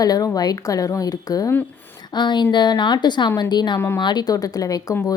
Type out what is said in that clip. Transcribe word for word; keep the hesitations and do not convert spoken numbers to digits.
கலரும் ஒயிட் கலரும் இருக்குது. இந்த நாட்டு சாமந்தி நம்ம மாடி தோட்டத்தில் வைக்கும்போது.